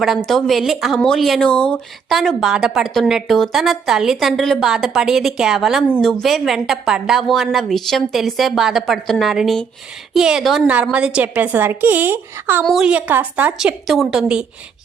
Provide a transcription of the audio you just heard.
అవడంతో వెళ్ళి అమూల్యను తను బాధపడుతున్నట్టు, తన తల్లిదండ్రులు బాధపడేది కేవలం నువ్వే వెంట పడ్డావు అన్న విషయం తెలిసే బాధపడుతున్నారని ఏదో నర్మది చెప్పేసరికి అమూల్య కాస్త చెప్తూ ఉంటుంది.